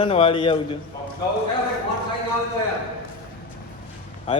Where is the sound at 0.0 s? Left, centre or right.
Centre.